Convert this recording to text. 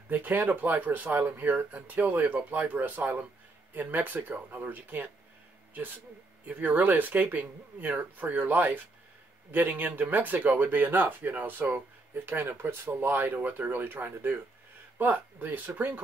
They can't apply for asylum here until they have applied for asylum in Mexico. In other words, you can't just, if you're really escaping, for your life, getting into Mexico would be enough, so it kind of puts the lie to what they're really trying to do. But the Supreme